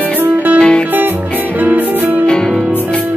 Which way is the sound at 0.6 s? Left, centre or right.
Centre.